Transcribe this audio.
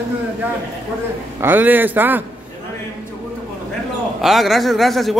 Ándale, ahí está. Mucho gusto conocerlo. Ah, gracias, gracias. Igual.